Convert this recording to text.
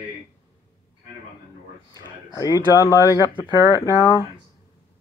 Kind of on the north side of Are you done lighting up the parrot now?